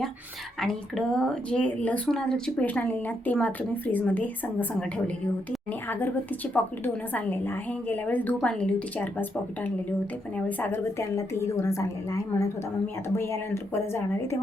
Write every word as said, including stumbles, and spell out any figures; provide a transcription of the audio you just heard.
आणि इकडं जे लसूण अद्रकची पेस्ट आणलेली ना, ते मात्र मी फ्रीजमध्ये संग संग ठेवलेली होती. आणि अगरबत्तीचे पॉकेट दोनच आणलेलं आहे. गेल्या वेळेस धूप आणलेली होती, चार पाच पॉकेट आणलेले होते, पण यावेळेस अगरबत्ती आणला, तेही दोनच आणलेला आहे. म्हणत होता, मम्मी, आता भैया आल्यानंतर परत जाणार आहे तेव्हा.